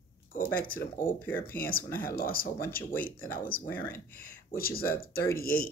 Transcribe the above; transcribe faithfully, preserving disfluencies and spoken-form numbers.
Go back to them old pair of pants when I had lost a whole bunch of weight that I was wearing, which is a thirty-eight.